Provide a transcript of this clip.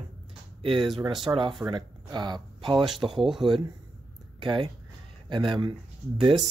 Is we're gonna start off, we're gonna polish the whole hood, okay? And then this